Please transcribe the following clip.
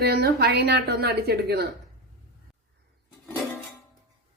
ഒന്ന് ഫൈനായിട്ടൊന്ന് അടിച്ചെടുക്കണം.